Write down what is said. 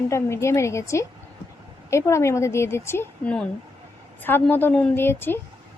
মিডিয়ামে রেখেছি। এরপর আমি এর মধ্যে দিয়ে দিচ্ছি নুন, স্বাদ মতো নুন দিয়েছি।